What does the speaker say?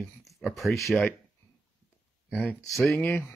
Appreciate seeing you.